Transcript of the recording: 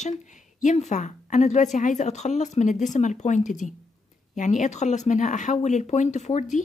ينفع أنا دلوقتي عايزة اتخلص من ال decimal point دي، يعني إيه اتخلص منها؟ احول ال 0.4 دي.